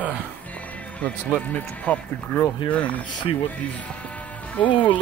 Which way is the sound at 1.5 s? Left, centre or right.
Left.